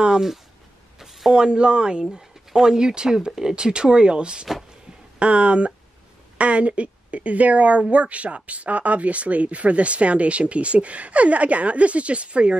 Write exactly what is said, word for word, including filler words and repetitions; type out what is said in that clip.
Um, online, on YouTube tutorials. Um, and there are workshops, uh, obviously, for this foundation piecing. And again, this is just for your